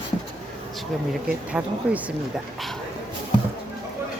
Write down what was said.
지금 이렇게 다듬고 있습니다.